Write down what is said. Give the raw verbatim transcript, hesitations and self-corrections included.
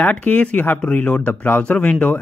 that case, you have to reload the browser window.